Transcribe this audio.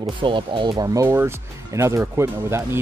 To fill up all of our mowers and other equipment without needing.